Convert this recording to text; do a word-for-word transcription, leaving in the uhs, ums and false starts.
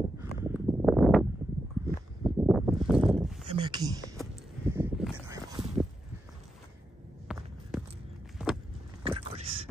Heme aquí de nuevo. Caracoles.